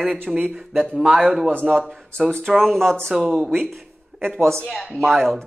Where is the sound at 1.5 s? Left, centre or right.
Right.